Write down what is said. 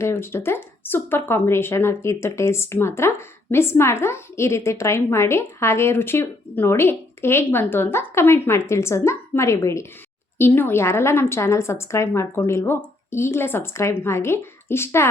ಜೊತೆ super combination ಆಗಿತ್ತು taste ಮಾತ್ರ. ಮಿಸ್ ಮಾಡ್ದೆ ಈ ರೀತಿ ಟ್ರೈ ಮಾಡಿ, ಹಾಗೆ ರುಚಿ ನೋಡಿ ಹೇಗೆ ಬಂತು ಅಂತ ಕಮೆಂಟ್ ಮಾಡಿ ತಿಳಿಸೋದನ್ನ ಮರಿಬೇಡಿ. ಇನ್ನು ಯಾರೆಲ್ಲ ನಮ್ಮ ಚಾನಲ್ ಸಬ್ಸ್ಕ್ರೈಬ್ ಮಾಡ್ಕೊಂಡಿಲ್ವೋ ಈಗಲೇ ಸಬ್ಸ್ಕ್ರೈಬ್ ಆಗಿ. ಇಷ್ಟ.